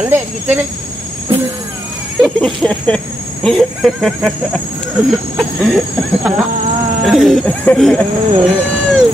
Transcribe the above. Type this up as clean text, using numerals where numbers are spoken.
Lek kita ni.